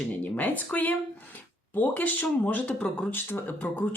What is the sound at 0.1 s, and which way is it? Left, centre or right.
Speech, left.